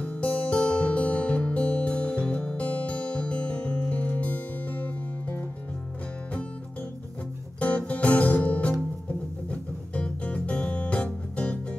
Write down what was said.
(no speech)